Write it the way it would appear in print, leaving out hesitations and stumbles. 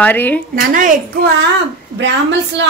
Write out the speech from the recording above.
Sorry. నాన్న ఎక్కువ బ్రాహ్మణ్స్ లో.